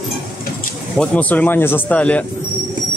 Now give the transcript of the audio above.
Вот мусульмане застали.